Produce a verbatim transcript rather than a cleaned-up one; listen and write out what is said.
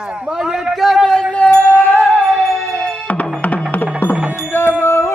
மயக்கமென்ன இந்த.